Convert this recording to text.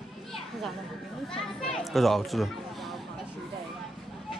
Ka jao chu.